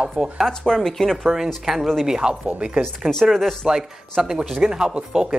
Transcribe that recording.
Helpful. That's where Mucuna pruriens can really be helpful, because consider this like something which is going to help with focus.